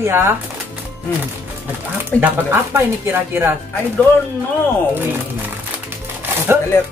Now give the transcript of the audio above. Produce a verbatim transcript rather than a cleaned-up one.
Ya. Hmm. Apa? Dapat apa ini kira-kira? I don't know. Kita lihat.